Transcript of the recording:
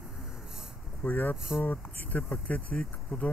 Която чете пакети и подобни.